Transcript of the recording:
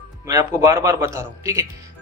मैं आपको बार बार बता रहा हूँ, ठीक है।